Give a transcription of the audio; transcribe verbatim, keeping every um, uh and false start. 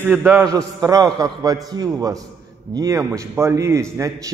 Если даже страх охватил вас, немощь, болезнь, отчаяние,